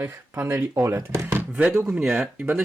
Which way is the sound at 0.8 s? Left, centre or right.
Right.